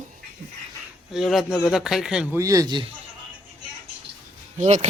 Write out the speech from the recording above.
એ રાતને બધા ખાઈ ખાઈને હોઈએ છીએ. એ રાત.